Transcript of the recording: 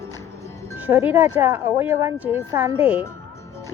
शरीराच्या अवयवांचे सांधे.